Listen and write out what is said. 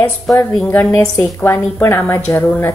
Gas પર રીંગણને શેકવાની પણ આમાં જરૂર નથી.